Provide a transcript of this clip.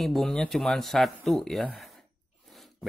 Boomnya cuma satu ya.